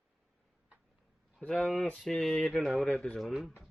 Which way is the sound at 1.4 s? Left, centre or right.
Centre.